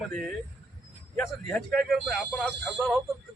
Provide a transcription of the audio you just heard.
मध्ये हे असं लिहायची काय गरज नाही. आपण आज खासदार आहोत तर.